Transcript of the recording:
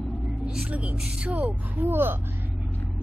It's looking so cool.